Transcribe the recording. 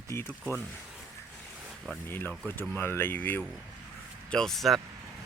ดีทุกคน วันนี้เราก็จะมารีวิว เจ้าสัตว์